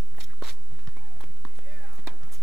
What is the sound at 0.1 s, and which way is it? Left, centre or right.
Walk, centre.